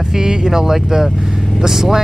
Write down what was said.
FE, you know, like the slang.